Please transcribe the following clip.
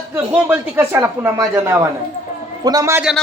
बोंबलती कशाला पुन्हा माझ्या नावानं, पुन्हा माझ्या नाव.